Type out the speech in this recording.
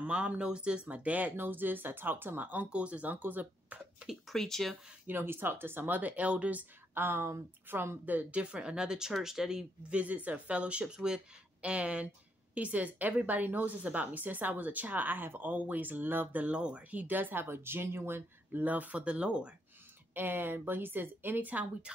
Mom knows this. My dad knows this. I talk to my uncles. His uncle's a preacher. You know, he's talked to some other elders from another church that he visits or fellowships with. And he says, everybody knows this about me. Since I was a child, I have always loved the Lord. He does have a genuine love for the Lord. But he says, anytime we